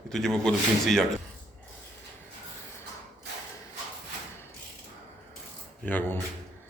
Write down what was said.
І тоді виходить в кінці як. Як воно?